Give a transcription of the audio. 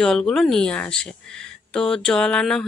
জলগুলো নিয়ে আসে। তো জল আনা।